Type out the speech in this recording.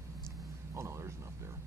Oh no, there's enough there.